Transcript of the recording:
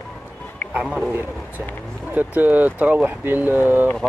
اعمار ديال المتهمين كتتراوح بين.